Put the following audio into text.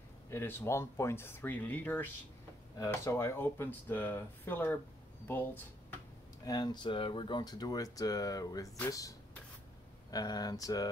It is 1.3 liters. So I opened the filler bolt and we're going to do it with this. And